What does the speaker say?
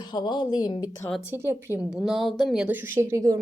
Hava alayım, bir tatil yapayım, bunaldım ya da şu şehri görmek.